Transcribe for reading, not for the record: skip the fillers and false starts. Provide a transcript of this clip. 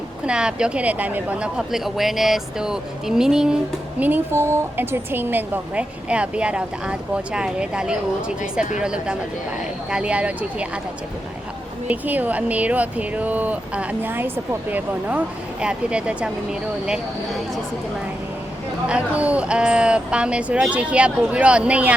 ခုနပြောခဲ့တဲ့အတိုင်းပဲပေါ့နော် public awareness တို့ဒီ meaningful entertainment ပေါ့ကွယ်အဲ့ဒါပေးရတာတအားသဘောကျရတယ်ဒါလေးကို JK ဆက်ပြီးတော့လုပ်သွားမှာဖြစ်ပါတယ်ဒါလေးကတော့ JK ရဲ့အားသာချက်ဖြစ်ပါတယ်ဟုတ် JK ကိုအမေတို့အဖေတို့အများကြီး support ပေးရပေါ့နော်အဲ့ဒါဖြစ်တဲ့အတွက်ကြောင့်မေမေတို့လည်းအများကြီးကျေးဇူးတင်ပါတယ်အခုပါမယ်ဆိုတော့ JK ကပို့ပြီးတော့နေရ။